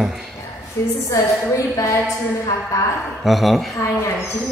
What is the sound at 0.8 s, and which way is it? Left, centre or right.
A woman's voice, left.